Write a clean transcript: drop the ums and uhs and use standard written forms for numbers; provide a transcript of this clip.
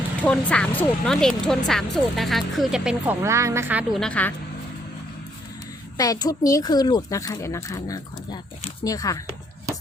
ชนสามสูตรเนาะเด่นชนสามสูตรนะคะ คือจะเป็นของล่างนะคะดูนะคะ แต่ชุดนี้คือหลุดนะคะ เดี๋ยวนะคะนาขออนุญาตเนี่ยค่ะ